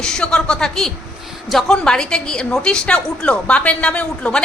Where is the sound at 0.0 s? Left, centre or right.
Centre.